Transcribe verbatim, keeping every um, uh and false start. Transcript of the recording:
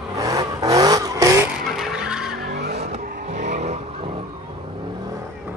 (no speech)